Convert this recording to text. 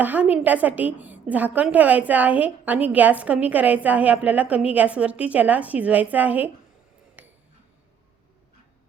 10 मिनिटासाठी झाकण ठेवायचं आहे आणि गॅस कमी करायचा आहे. आपल्याला कमी गॅसवरती त्याला शिजवायचं आहे.